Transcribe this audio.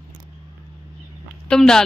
तुम डाल।